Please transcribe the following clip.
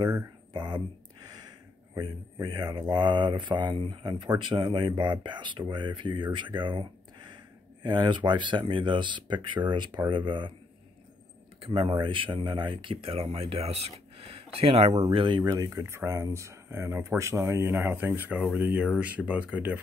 Bob. We had a lot of fun. Unfortunately, Bob passed away a few years ago, and his wife sent me this picture as part of a commemoration, and I keep that on my desk. He and I were really, really good friends, and unfortunately, you know how things go over the years. You both go different.